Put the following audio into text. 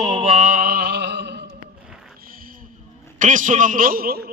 క్రీస్తునందు.